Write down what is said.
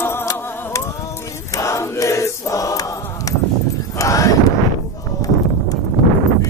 We've come this far.